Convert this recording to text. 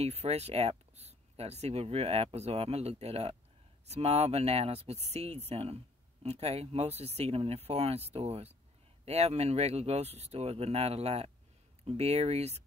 Need fresh apples. Got to see what real apples are. I'm going to look that up. Small bananas with seeds in them. Okay, mostly see them in foreign stores. They have them in regular grocery stores, but not a lot. Berries,